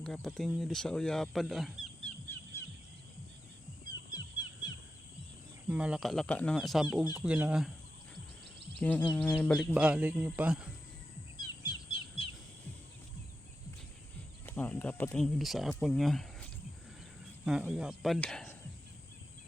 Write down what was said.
Aga pa tinyo di sa uyapad ah. Malaka-laka na nga sab-og ko, ginabalik-balik nyo pa. Aga pa tinyo di sa akon nga uyapad.